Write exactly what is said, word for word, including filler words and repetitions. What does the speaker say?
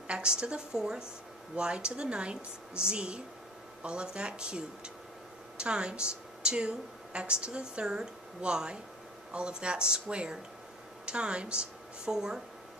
X to the fourth, y to the ninth, z, all of that cubed, times two x to the third, y, all of that squared, times four.